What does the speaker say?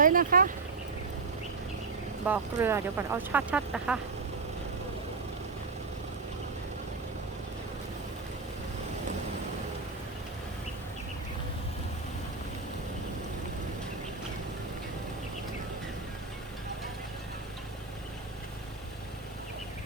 นะคะ บ่อเกลือเดี๋ยวก่อนเอาชัดๆนะคะ